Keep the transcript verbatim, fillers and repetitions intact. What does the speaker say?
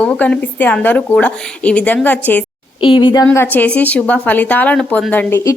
కనిపిస్తే అందరూ కూడా ఈ విధంగా చేసి ఈ విధంగా చేసి శుభ ఫలితాలను పొందండి.